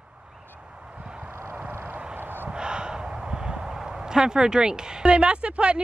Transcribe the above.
Time for a drink. They must have put